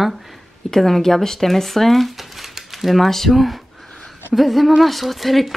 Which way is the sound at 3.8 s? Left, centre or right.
Centre.